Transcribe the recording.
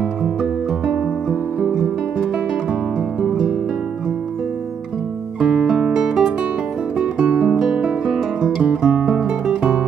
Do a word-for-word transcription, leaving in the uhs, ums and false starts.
(no speech)